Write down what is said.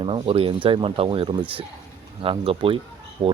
ஒரு என்ஜாய்மெண்ட்டாகவும் இருந்துச்சு. அங்கே போய்.